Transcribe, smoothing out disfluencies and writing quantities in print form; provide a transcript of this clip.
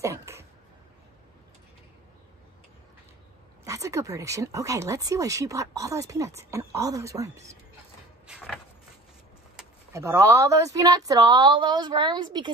Think? That's a good prediction. Okay, let's see why she bought all those peanuts and all those worms. I bought all those peanuts and all those worms because